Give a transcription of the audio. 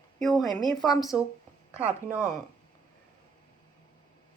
อยู่ให้มีความสุขค่ะพี่น้อง